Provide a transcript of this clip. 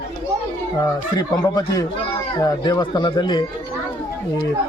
ಶ್ರೀ ಪಂಪಾಪತಿ ದೇವಸ್ಥಾನದಲ್ಲಿ ಈ.